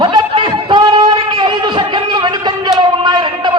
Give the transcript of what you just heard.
మొదటి స్థానానికి 5 సెకండ్లు వెనుకంజలో ఉన్నాయి. రెండవ